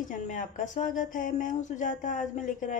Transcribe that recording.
Kitchen में आपका स्वागत है। मैं हूं सुजाता। आज मैं लेकर आई।